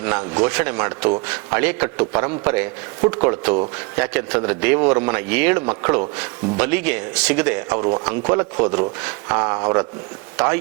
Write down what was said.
ಘೋಷಣೆ ಮಾಡ್ತು. ಅಳೆಕಟ್ಟು ಪರಂಪರೆ ಹುಟ್ಕೊಳ್ತು. ಯಾಕೆಂತಂದ್ರೆ ದೇವವರ್ಮನ 7 ಮಕ್ಕಳು ಬಲಿಗೆ ಸಿಗದೆ ಅವರು ಅಂಕೋಲಕ್ಕೆ ಹೋದರು. ಅವರ ತಾಯಿ.